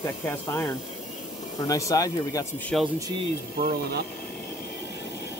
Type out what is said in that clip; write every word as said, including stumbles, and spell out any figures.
That cast iron. For a nice side here, we got some shells and cheese burling up.